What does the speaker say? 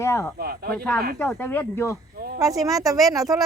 แล้วข่อยข้ามุเจ้าตะเวนอยู่ ว่าสิมาตะเวนเอาโทร